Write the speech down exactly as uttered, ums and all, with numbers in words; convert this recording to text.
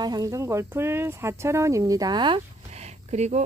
향등골풀 사천 원입니다. 그리고